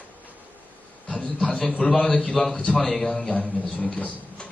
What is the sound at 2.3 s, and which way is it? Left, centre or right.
A man's voice, centre.